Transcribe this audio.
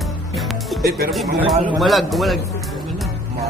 Hindi, pero kumalag. Kumalag, kumalag.